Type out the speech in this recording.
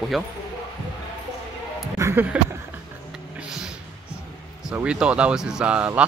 Here. So we thought that was his last.